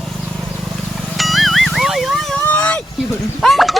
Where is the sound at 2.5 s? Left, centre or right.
Left.